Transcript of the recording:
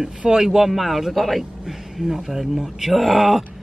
41 miles. I got like, not very much. Oh.